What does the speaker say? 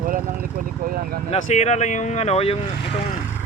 Wala nang liko-liko yan. Ganun. Nasira lang yung ano, yung itong.